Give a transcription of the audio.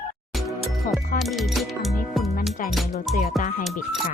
6 ข้อดีที่ทำให้คุณมั่นใจในรถ Toyota Hybrid ค่ะ